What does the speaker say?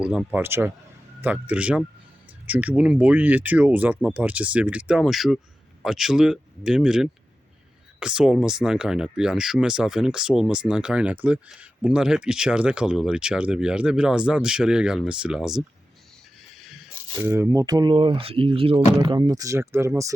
Buradan parça taktıracağım. Çünkü bunun boyu yetiyor uzatma parçasıyla birlikte ama şu açılı demirin kısa olmasından kaynaklı. Yani şu mesafenin kısa olmasından kaynaklı. Bunlar hep içeride kalıyorlar, içeride bir yerde. Biraz daha dışarıya gelmesi lazım. Motorla ilgili olarak anlatacaklarıma.